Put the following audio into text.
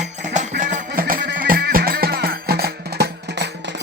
संपलेल्या कुस्तीमध्ये विजयी झालेला.